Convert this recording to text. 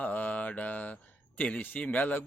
తెలిసి మెలగు.